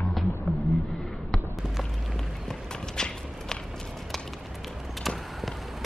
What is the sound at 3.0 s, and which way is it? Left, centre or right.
Clip-clop, centre.